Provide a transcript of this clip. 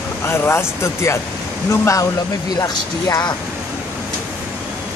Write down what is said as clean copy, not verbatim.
הרסת אותי את. נו מה, הוא לא מביא לך שתייה?